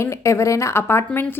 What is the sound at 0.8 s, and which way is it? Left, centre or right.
Speech, left.